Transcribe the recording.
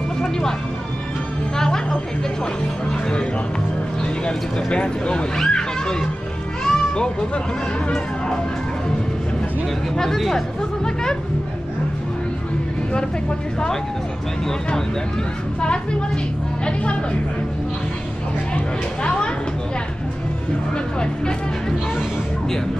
Which one do you want? That one? Okay, good choice. There you go. Then you gotta get the band to go with it. I'll show you. Go, go look. Come here, come here, look. You gotta get one of these. How's this one? Does this one look good? You want to pick one yourself? I like it. That's what I'm saying. He only wanted that piece. So ask me one of these. Any one of them. That one? Yeah. Good choice. You guys ready this one? Yeah.